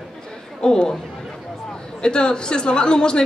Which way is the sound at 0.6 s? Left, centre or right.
Centre.